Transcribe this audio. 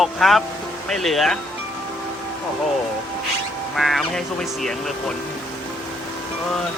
ตกครับ ไม่เหลือ โอ้โห มาไม่ให้สู้ไม่เสียงเลยคน เออ